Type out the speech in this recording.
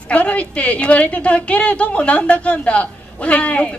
悪いって言われてたけれども、なんだかんだお天気良く。